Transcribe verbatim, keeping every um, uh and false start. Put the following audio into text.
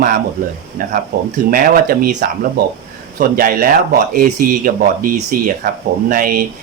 มาหมดเลยนะครับผมถึงแม้ว่าจะมี สาม ระบบ ส่วนใหญ่แล้วบอร์ด AC กับบอร์ด DC อะครับผมใน